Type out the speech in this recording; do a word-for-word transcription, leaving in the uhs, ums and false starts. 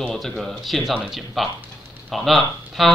做这个线上的简报。好，那它。